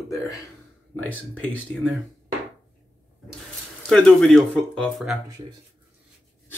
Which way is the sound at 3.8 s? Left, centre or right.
Centre.